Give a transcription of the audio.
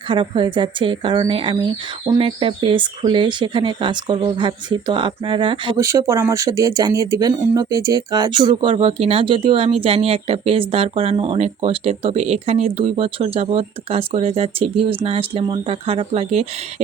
খারাপ হয়ে যাচ্ছে। এই কারণে আমি অন্য একটা পেজ খুলে সেখানে কাজ করব ভাবছি। তো আপনারা অবশ্যই পরামর্শ দিয়ে জানিয়ে দিবেন অন্য পেজে কাজ শুরু করব কিনা। যদিও আমি জানি একটা পেজ দাঁড় করানো অনেক কষ্টের, তবে এখানে 2 বছর যাবৎ কাজ করে যাচ্ছি, ভিউজ না আসলে মনটা খারাপ লাগে।